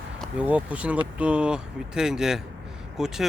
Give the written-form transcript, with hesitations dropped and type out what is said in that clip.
요거 보시는 것도 밑에 이제 고체.